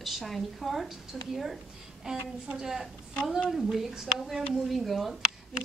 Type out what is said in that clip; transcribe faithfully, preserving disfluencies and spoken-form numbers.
Shiny card to here. And for the following week, so we are moving on. We